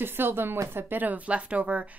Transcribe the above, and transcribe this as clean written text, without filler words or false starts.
To fill them with a bit of leftover